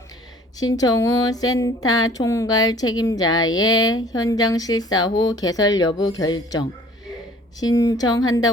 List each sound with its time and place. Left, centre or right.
0.6 s speech: centre